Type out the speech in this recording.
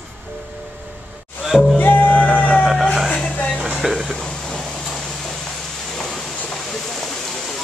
Yeah! Thank you.